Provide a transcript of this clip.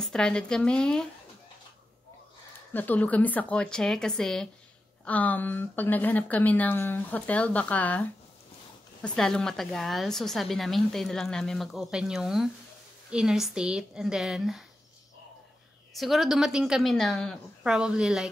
Stranded kami. Natulog kami sa kotse kasi pag naghanap kami ng hotel, baka mas lalong matagal. So sabi namin, hintayin na lang namin mag-open yung interstate. And then, siguro dumating kami ng probably like